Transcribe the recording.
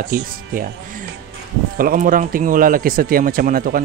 Lelaki Setia. Kalau kamu orang tengok Lelaki Setia macam mana tu kan,